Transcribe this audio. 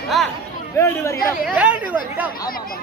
வேடுவரிடம். வேடுவரிடம். ஆமா.